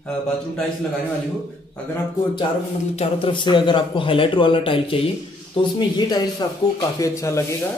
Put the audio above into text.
Bathroom tiles लगाने वाले हो, अगर आपको चारों तरफ से अगर आपको हाईलाइटर वाला टाइल चाहिए तो उसमें ये टाइल्स आपको काफ़ी अच्छा लगेगा।